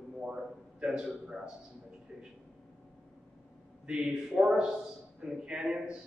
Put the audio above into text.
More denser grasses and vegetation. The forests and the canyons.